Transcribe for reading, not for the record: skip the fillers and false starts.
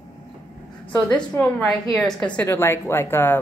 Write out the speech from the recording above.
So this room right here is considered like a